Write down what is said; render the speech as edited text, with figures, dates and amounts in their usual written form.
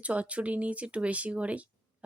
চচ্চড়ি নিয়েছি একটু বেশি করেই।